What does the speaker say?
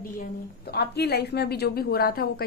DNA। तो आपकी लाइफ में अभी जो भी हो रहा था वो कहीं